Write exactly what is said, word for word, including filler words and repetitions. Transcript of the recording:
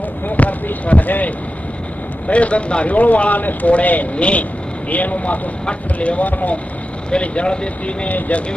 શું કરતી સહે કઈ વખત નારિયેળ વાળાને છોડે નહીં, એનું માથું ફટ લેવાનો. પેલી જળ દેતીને જગી.